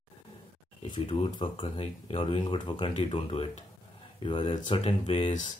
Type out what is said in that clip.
If you do it for country, you are doing it for country, don't do it. You are there certain ways.